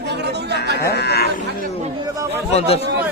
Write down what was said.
হ্যাঁ, 50।